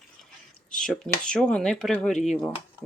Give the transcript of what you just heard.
Щоб нічого не пригоріло.